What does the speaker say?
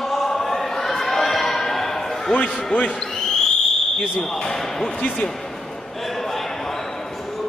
Ruhig, ruhig. Hier ist sie. Ruhig, hier ist sie.